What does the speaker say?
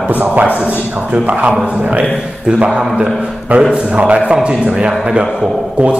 不少坏事情哈，就是把他们怎么样？比如把他们的儿子哈来放进怎么样那个火锅子。